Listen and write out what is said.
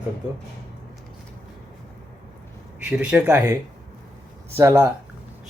करतो. शीर्षक आहे, चला.